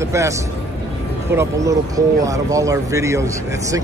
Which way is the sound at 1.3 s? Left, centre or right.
Centre.